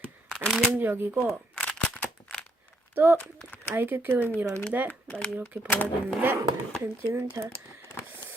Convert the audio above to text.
안정적이고 또 아이큐큐는 이런데 막 이렇게 벌어지는데 벤치는 잘.